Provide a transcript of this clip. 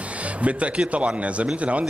بالتأكيد طبعا زميلتي الهوندي.